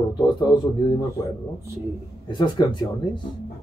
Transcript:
todo Estados Unidos, yo me acuerdo. Sí. Esas canciones.